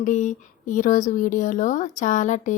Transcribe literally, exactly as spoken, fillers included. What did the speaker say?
అండి, ఈరోజు వీడియోలో చాలా.